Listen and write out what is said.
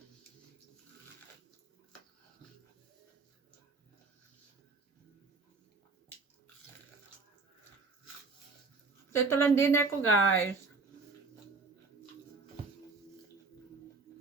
So, ito lang dinner ko, guys.